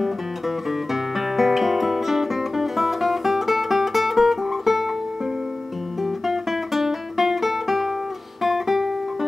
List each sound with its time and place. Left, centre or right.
0.7 s guitar: centre
6.0 s music: centre